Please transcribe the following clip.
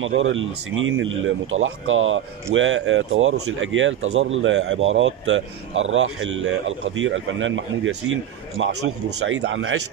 مدار السنين المتلاحقة وتوارث الأجيال تظل عبارات الراحل القدير الفنان محمود ياسين معشوق بورسعيد عن عشق.